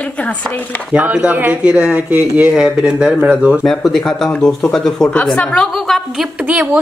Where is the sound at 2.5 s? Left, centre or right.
Centre.